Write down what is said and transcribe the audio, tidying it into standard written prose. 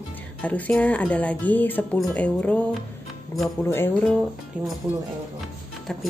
Harusnya ada lagi 10 euro, 20 euro, 50 euro. Tapi